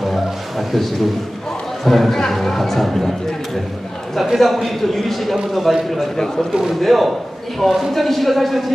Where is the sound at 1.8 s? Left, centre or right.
Centre.